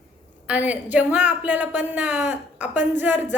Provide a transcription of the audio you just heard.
आणि जेव्हा आपल्याला पण आपण जर.